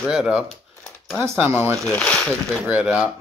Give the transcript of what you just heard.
Red up. Last time I went to take Big Red out,